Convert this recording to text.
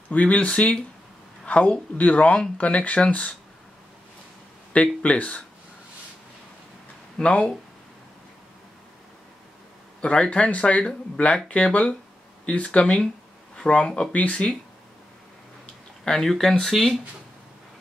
We will see how the wrong connections take place. Now right hand side black cable is coming from a PC, and you can see